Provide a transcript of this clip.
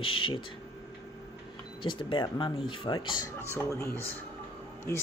Shit. Just about money, folks. That's all it is.